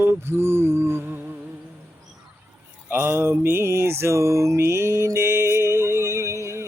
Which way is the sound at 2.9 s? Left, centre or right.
Right.